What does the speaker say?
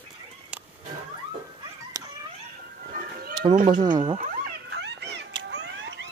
Anong basa na?